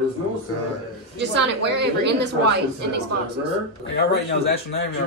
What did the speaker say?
Just sign it wherever, in this white, in these boxes. Are y'all writing y'all's actual name?